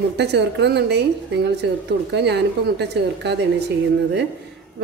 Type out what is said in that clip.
മുട്ട ചേർക്കണമെന്നുണ്ടെങ്കിൽ നിങ്ങൾ ചേർത്ത് കൊടുക്കുക. ഞാനിപ്പോൾ മുട്ട ചേർക്കാതെയാണ് ചെയ്യുന്നത്.